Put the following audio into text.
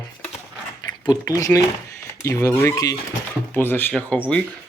Потужний і великий позашляховик.